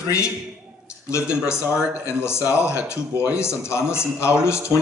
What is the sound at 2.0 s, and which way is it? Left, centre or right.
Speech, left.